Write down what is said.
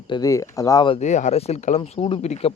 அதாவது அரசியல் களம் சூடு பிடிக்க.